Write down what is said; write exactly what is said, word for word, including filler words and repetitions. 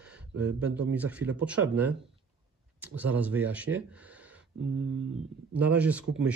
Będą mi za chwilę potrzebne. Zaraz wyjaśnię. Na razie skupmy